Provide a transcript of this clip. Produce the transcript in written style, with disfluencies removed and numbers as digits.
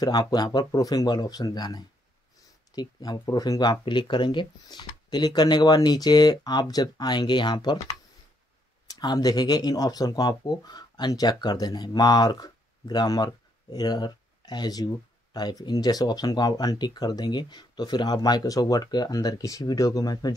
फिर आपको यहाँ पर प्रूफिंग वाला ऑप्शन जाना है। ठीक, यहाँ पर प्रूफिंग पर आप क्लिक करेंगे। क्लिक करने के बाद नीचे आप जब आएंगे यहाँ पर आप देखेंगे इन ऑप्शन को आपको अनचेक कर देना है, mark grammar error as you type, इन जैसे ऑप्शन को आप अनटिक कर देंगे तो फिर आप माइक्रोसॉफ्ट वर्ड के अंदर किसी भी डॉक्यूमेंट में।